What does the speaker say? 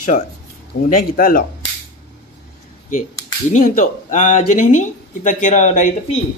Short. Kemudian kita lock. Okey, ini untuk jenis ni kita kira dari tepi.